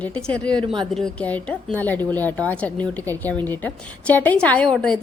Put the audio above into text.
ചെറിയൊരു മധുരമൊക്കെ ആയിട്ട് നല്ല അടിപൊളിയായിട്ടോ ആ ചട്നി കൂട്ടി കഴിക്കാൻ വേണ്ടിയിട്ട്. ചേട്ടൻ ചായ ഓർഡർ ചെയ്ത്.